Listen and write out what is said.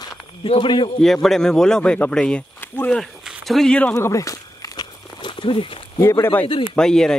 ये कपड़े ये पड़े, मैं बोल रहा हूँ भाई कपड़े ये। पूरे यार छगन जी ये लो आपके कपड़े। छगन जी ये पड़े भाई, भाई ये रहा।